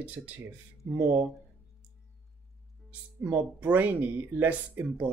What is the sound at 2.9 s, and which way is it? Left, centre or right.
Speech, centre.